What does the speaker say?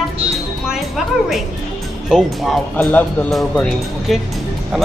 My rubber ring. Oh wow, I love the rubber ring. Okay, and